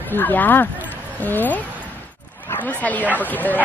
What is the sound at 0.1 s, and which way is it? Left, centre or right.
A woman's voice, left.